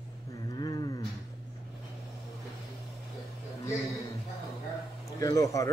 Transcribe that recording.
Getting a little hotter.